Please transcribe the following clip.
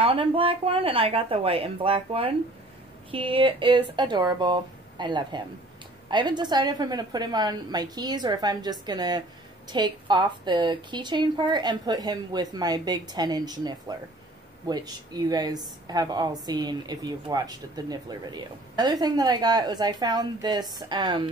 And black one, and I got the white and black one. He is adorable. I love him. I haven't decided if I'm going to put him on my keys or if I'm just going to take off the keychain part and put him with my big 10-inch Niffler, which you guys have all seen if you've watched the Niffler video. Another thing that I got was I found this